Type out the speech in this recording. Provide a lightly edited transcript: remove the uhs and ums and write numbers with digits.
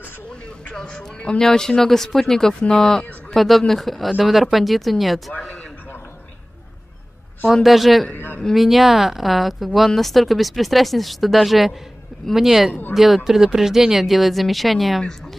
У меня очень много спутников, но подобных Дамодар Пандиту нет. Он даже меня, как бы он настолько беспристрастен, что даже мне делает предупреждение, делает замечания.